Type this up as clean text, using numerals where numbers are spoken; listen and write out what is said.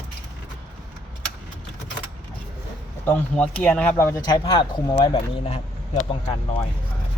ตรงหัวเกียร์นะครับ เราจะใช้ผ้าคลุมเอาไว้แบบนี้นะครับ เพื่อป้องกันรอย